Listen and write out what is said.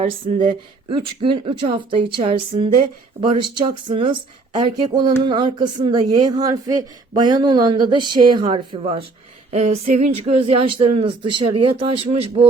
İçerisinde 3 gün 3 hafta içerisinde barışacaksınız. Erkek olanın arkasında Y harfi, bayan olanda da Ş harfi var. Sevinç gözyaşlarınız dışarıya taşmış. Bol.